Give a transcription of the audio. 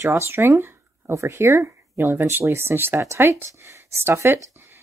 drawstring over here. You'll eventually cinch that tight, stuff it.